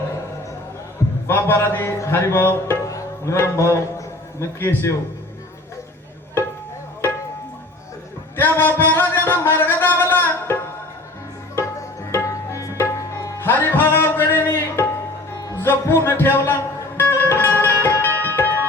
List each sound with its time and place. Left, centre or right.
1.3 s music: left
2.8 s music: left
3.3 s a man's voice: left
8.4 s music: left
12.1 s music: left